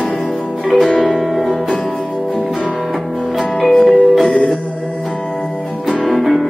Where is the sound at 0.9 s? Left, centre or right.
Left.